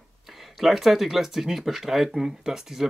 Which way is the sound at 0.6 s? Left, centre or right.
Centre.